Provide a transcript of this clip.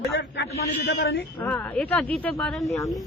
Cut money দিতে পারেনি। হ্যাঁ, এটা দিতে পারেনি আমি।